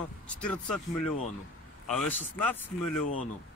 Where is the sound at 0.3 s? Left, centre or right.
Centre.